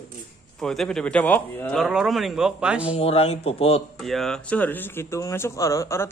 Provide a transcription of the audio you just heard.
Bobotnya beda-beda, Bok. Iya. Loro-loro mending, Bok, pas. Mengurangi bobot. Iya, so harusnya segitu. Ngesuk ora.